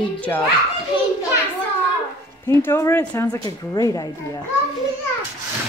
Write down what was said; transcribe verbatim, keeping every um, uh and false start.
Big job. Paint over it sounds like a great idea.